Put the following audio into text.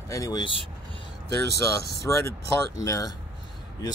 Anyways, there's a threaded part in there. You